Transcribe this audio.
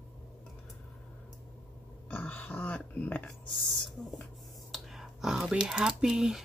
A hot mess. So I'll be happy.